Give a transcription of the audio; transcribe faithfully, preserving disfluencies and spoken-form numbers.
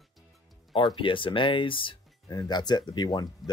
R P S M As, and that's it, the B one.